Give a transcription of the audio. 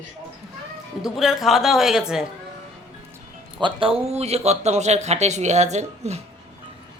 দুপুরের খাওয়া দাওয়া হয়ে গেছে। কর্তা ওই যে কর্তা মশাইয়ের খাটে শুয়ে আছেন।